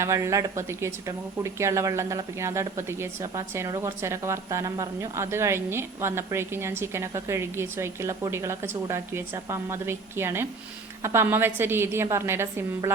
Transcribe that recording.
വെള്ളം അടുപ്പത്തേക്ക് വെച്ചിട്ട് നമുക്ക് കുടിക്കാനുള്ള വെള്ളം തിളപ്പിക്കണം, അത് അടുപ്പത്തേക്ക് വെച്ചു. അപ്പോൾ അച്ഛനോട് കുറച്ച് നേരമൊക്കെ വർത്താനം പറഞ്ഞു. അത് കഴിഞ്ഞ് വന്നപ്പോഴേക്കും ഞാൻ ചിക്കനൊക്കെ കഴുകി വെച്ചു. അതിക്കുള്ള പൊടികളൊക്കെ ചൂടാക്കി വെച്ചു. അപ്പോൾ അമ്മ അത് വെക്കുകയാണ്. അപ്പോൾ അമ്മ വെച്ച രീതി ഞാൻ പറഞ്ഞുതരാം. സിമ്പിൾ.